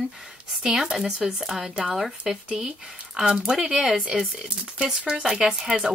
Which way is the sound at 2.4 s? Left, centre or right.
Right.